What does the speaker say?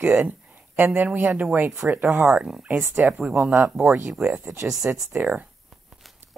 Good. And then we had to wait for it to harden, a step we will not bore you with. It just sits there.